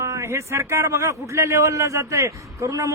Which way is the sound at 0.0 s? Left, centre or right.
Right.